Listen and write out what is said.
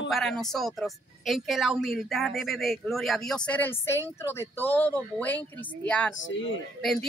Para nosotros, en que la humildad debe de, gloria a Dios, ser el centro de todo buen cristiano. Sí. Bendito.